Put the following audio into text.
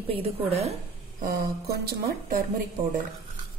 இப்போ இது கூட கொஞ்சமாக டர்மரிக் பவுடர்.